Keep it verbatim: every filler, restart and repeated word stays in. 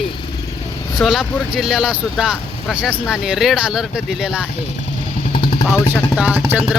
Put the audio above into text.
सोलापूर जिल्ह्याला सुद्धा प्रशासनाने रेड अलर्ट दिलेला आहे. पाहू शकता चंद्र.